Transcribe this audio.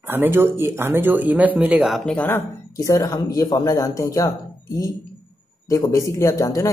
हमें जो ईएमएफ मिलेगा, आपने कहा ना कि सर हम ये फॉर्मूला जानते हैं क्या, ई, देखो बेसिकली आप जानते हो ना।